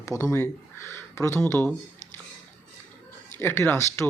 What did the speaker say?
প্রথমত একটি রাষ্ট্র।